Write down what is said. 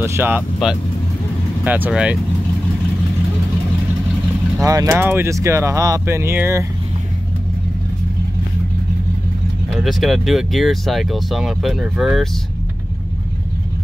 The shop, but that's all right. Now we just gotta hop in here and we're just gonna do a gear cycle. So I'm gonna put in reverse.